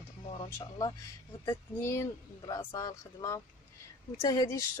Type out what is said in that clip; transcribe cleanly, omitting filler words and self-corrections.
اموره ان شاء الله. غدا الاثنين المدرسة، الخدمة، وتا هادي.